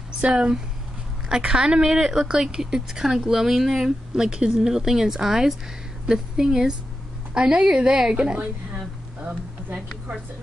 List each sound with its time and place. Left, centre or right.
0.2 s a woman's voice: right